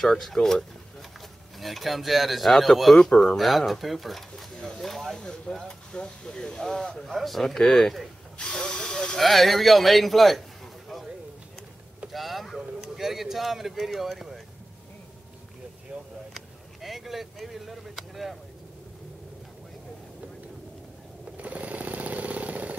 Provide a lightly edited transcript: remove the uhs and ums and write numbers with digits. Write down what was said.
Shark's gullet. And it comes out as out the pooper. Out the pooper. Okay. All right, here we go, maiden flight. Tom, you gotta get Tom in the video anyway. Angle it maybe a little bit to that way.